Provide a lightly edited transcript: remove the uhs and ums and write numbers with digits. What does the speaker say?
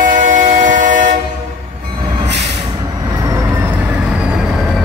(no speech)